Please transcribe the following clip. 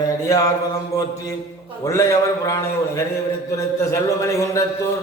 அடியார் பதம் போற்றி. ஒல்லையவர் புராண உலகரே விரித்துரைத்த செல்வமணி குன்றத்தூர்.